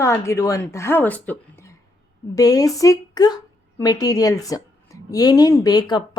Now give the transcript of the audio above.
ಆಗಿರುವಂತಹ ವಸ್ತು. Basic materials ಏನೇನು ಬೇಕಪ್ಪ.